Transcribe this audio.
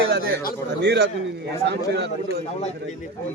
ನೀರು ಹಾಕು, ನೀನು.